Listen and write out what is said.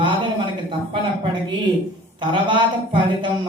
బాధలు మనకి తప్పనప్పటికీ తర్వాత ఫలితం.